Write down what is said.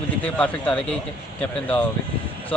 দিক থেকে পারফেক্ট তাদেরকেই ক্যাপ্টেন দেওয়া হবে। সো।